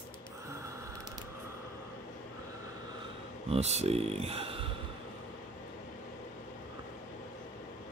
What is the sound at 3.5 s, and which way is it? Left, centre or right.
Speech, right.